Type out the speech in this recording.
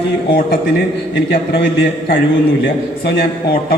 ഈ ഓട്ടത്തിന് എനിക്ക് അത്ര വലിയ കഴിവൊന്നുമില്ല. സോ ഞാൻ ഓട്ടം.